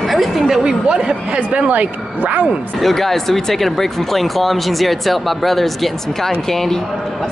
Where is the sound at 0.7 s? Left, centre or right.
Centre.